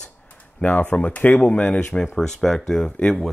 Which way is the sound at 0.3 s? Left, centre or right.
Left.